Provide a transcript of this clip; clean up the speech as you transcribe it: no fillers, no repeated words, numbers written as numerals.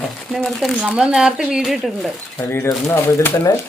നിവർത്തണം. നമ്മൾ നേരത്തെ വീഡിയോ ഇട്ടിട്ടുണ്ട്. വീഡിയോ ഇടുന്നു. അപ്പോൾ ഇതിൽ തന്നെ.